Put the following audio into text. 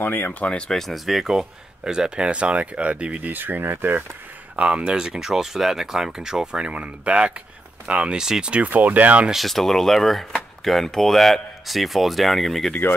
Plenty and plenty of space in this vehicle. There's that Panasonic DVD screen right there. There's the controls for that and the climate control for anyone in the back. These seats do fold down. It's just a little lever. Go ahead and pull that. Seat folds down, you're gonna be good to go.